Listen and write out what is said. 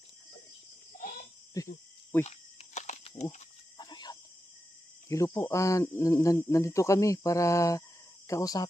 Uy. Oh, ano yan? Hello po, nandito kami para kausapin.